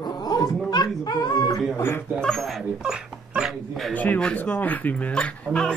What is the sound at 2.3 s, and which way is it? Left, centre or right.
Speech, centre.